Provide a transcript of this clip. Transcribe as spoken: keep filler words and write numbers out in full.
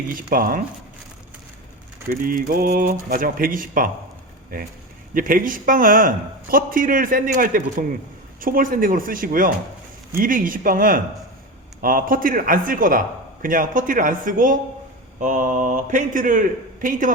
이십 방, 그리고 마지막 백이십 방. 네. 이제 백이십 방은 putty를 sanding할 때 보통 초벌 sanding으로 쓰시고요. 이백이십 방은 아, putty를 안 쓸 거다. 그냥 putty를 안 쓰고 어, 페인트를 페인트만.